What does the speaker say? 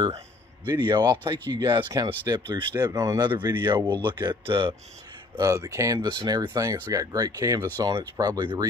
Video, I'll take you guys kind of step through step, and on another video we'll look at the canvas and everything. It's got great canvas on it. It's probably the